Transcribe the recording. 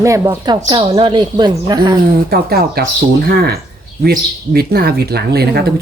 แม่บอก99เนาะเลขเบิ้ลนะคะ 99กับ05วิดหน้าวิดหลังเลยนะครับท่านผู้